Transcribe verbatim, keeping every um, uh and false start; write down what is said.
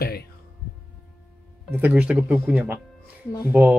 Okej. Dlatego już tego pyłku nie ma. No. Bo